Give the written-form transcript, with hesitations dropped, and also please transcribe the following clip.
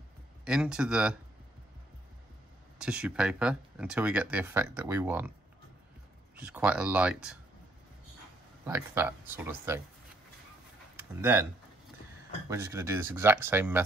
into the tissue paper until we get the effect that we want, which is quite a light, like that sort of thing. And then we're just going to do this exact same method.